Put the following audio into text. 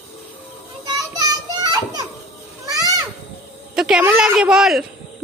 তো কেমন লাগছে বল?